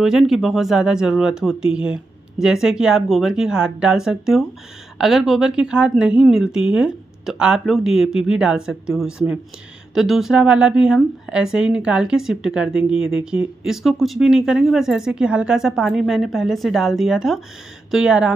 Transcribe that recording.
Nitrogen की बहुत ज़्यादा ज़रूरत होती है। जैसे कि आप गोबर की खाद डाल सकते हो, अगर गोबर की खाद नहीं मिलती है तो आप लोग डीएपी भी डाल सकते हो इसमें। तो दूसरा वाला भी हम ऐसे ही निकाल के शिफ्ट कर देंगे। ये देखिए, इसको कुछ भी नहीं करेंगे, बस ऐसे कि हल्का सा पानी मैंने पहले से डाल दिया था तो ये आराम।